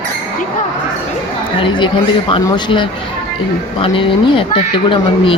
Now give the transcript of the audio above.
আর এই যে এখান থেকে পান মশলা, পানের নিয়ে একটা একটা করে আমার মেয়ে।